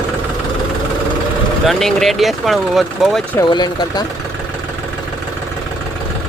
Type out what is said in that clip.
Turning radius પણ બહુ જ છે હોલેન્ડ કરતાં.